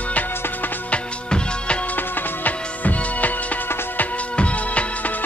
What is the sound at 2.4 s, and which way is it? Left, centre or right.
Music, left.